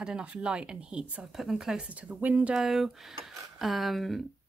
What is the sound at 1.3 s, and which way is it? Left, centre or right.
Speech, centre.